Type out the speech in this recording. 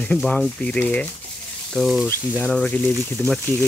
भांग P रहे हैं, तो जानवरों के लिए भी खिदमत की गई।